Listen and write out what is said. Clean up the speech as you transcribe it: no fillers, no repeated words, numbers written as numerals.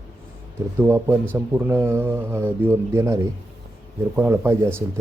तर तो आपण संपूर्ण देणार आहे. जर कोणाला पाहिजे असेल तर.